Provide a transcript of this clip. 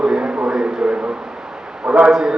இணக்க உரை இருக்க வேண்டும். பொள்ளாச்சியில்.